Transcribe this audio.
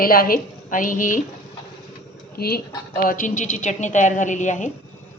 आहे आणि ही चिंचेची चटणी तयार झालेली आहे.